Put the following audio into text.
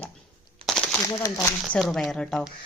പിന്നെ അതെന്താണ് ചെറുപയർ കേട്ടോ.